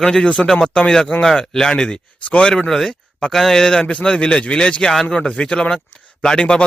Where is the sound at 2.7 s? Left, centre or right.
Centre.